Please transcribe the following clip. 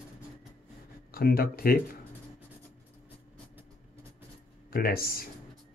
Conductive glass.